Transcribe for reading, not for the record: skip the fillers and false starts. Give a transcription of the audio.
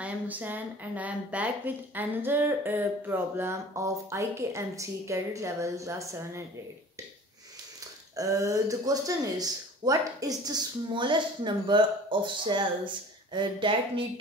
I am Hussain and I am back with another problem of IKMC cadet level class 7 and 8. The question is, what is the smallest number of cells that need